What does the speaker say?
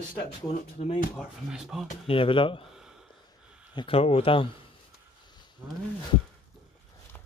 Steps going up to the main part from this part. Yeah, but look, they cut it all down. Oh, yeah.